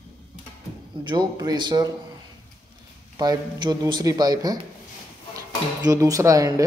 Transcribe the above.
जो pressure pipe, जो दूसरी पाइप है, जो दूसरा एंड है।